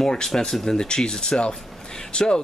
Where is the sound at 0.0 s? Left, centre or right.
Centre.